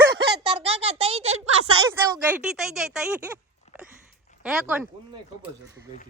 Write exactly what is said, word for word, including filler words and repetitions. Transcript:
તાર કાકા તઈ જઈને પાછા આવી હું ગઈઢી થઈ જાય તઈ. હે કોણ? કોને ખબર છે તું ગઈ?